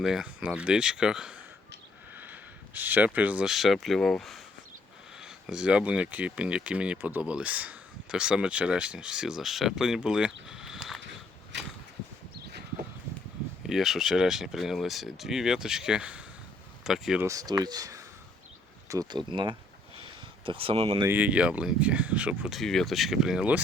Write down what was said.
Вони на дичках. Щепиш защеплював з яблунь, які мені подобались. Так само черешні всі защеплені були. Є, що черешні прийнялися дві віточки, так і ростуть. Тут одна. Так само в мене є яблуньки, що по дві віточки прийнялося.